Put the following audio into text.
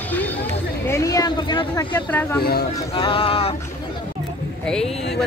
Venían, porque nosotros aquí atrás vamos. Hey, what